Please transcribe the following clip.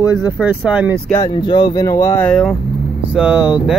Was the first time it's gotten drove in a while, so